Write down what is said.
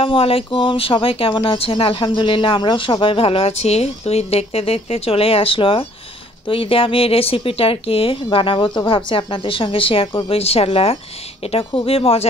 আসসালামু আলাইকুম, সবাই কেমন আছেন? আলহামদুলিল্লাহ আমরাও সবাই ভালো আছি। তো ঈদ দেখতে দেখতে চলেই আসলো। তো ঈদে আমি এই রেসিপিটা আর কি বানাবো, তো ভাবছি আপনাদের সঙ্গে শেয়ার করবো ইনশাল্লাহ। এটা খুবই মজা।